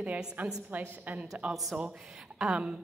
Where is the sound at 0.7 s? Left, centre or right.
Right.